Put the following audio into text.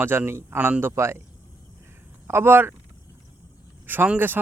মজা নিই, আনন্দ পাই। আবার সঙ্গে।